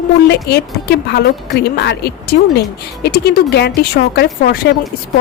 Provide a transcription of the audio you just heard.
মূল্যে এর থেকে ভালো ক্রিম আর একটিও নেই। এটি কিন্তু গ্যারান্টি সহকারে ফর্সা এবং।